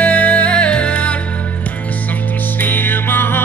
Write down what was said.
I sometimes feel my heart.